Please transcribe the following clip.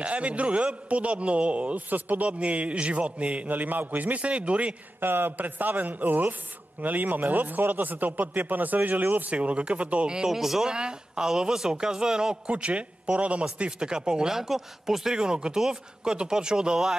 Еми друга, подобно, с подобни животни, нали, малко измислени, дори представен лъв, нали, имаме лъв, хората се тълпат, тия па не са виждали лъв сигурно, какъв е толкова зора, а лъва се оказва едно куче, порода мастиф, така по-голямко, постригано като лъв, което почвало да лае.